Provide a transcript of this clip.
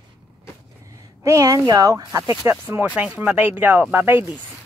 Then, y'all, I picked up some more things for my baby dog, my babies.